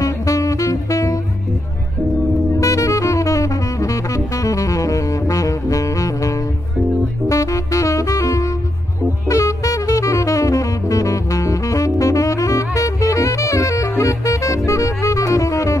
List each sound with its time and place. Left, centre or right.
0.0 s music: left
2.5 s saxophone: left